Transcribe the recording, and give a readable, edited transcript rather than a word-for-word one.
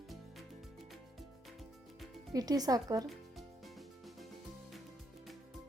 पिठी साखर.